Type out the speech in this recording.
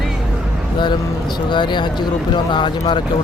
എന്തായാലും സ്വകാര്യ ഹജ്ജ് ഗ്രൂപ്പിൽ വന്ന ഹാജിമാരൊക്കെ.